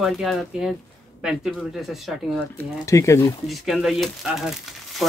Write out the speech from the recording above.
Quality आ जाती है 35 रुपये मीटर से स्टार्टिंग हो जाती है। ठीक है जी। जिसके अंदर ये।